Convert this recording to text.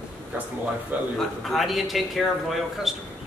Customer life value. How do you take care of loyal customers?